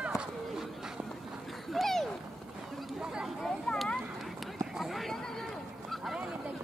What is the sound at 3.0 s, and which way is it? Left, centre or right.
Chatter, centre.